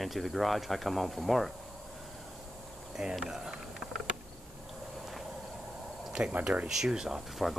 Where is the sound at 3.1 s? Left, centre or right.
Centre.